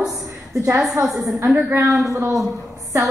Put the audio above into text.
The Jazz House is an underground little cellar.